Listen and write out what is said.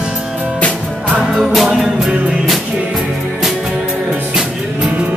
I'm the one who really cares for you.